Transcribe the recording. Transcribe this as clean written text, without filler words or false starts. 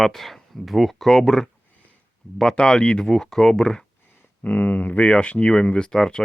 Dwóch kobr, batalii dwóch kobr wyjaśniłem.